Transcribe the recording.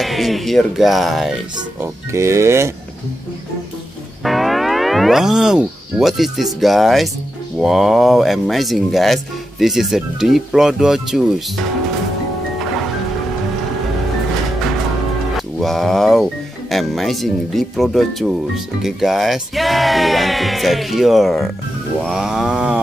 In here guys. Okay. Wow, what is this guys? Wow, amazing guys. This is a Diplodocus. Wow, amazing Diplodocus. Okay guys, we want to check here. Wow.